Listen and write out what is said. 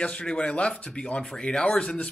Yesterday when I left to be on for 8 hours, and this